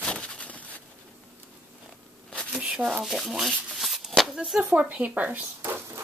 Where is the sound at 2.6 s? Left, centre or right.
Centre.